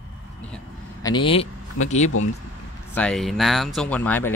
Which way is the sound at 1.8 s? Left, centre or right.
Centre.